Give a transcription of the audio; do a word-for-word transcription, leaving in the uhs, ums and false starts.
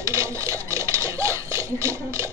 ร่วมนะคะ